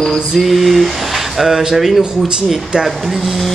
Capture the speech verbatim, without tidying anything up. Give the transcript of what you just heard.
Posée, euh, j'avais une routine établie.